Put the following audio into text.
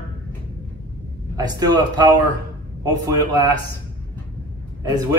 I still have power. Hopefully it lasts. As